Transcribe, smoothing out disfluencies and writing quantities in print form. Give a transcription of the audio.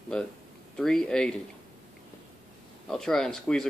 But 380. I'll try and squeeze